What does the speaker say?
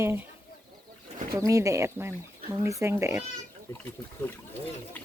บ่มีแดดมันบ่มีแสงแดด เป็นสีครึ้มๆ เด้อ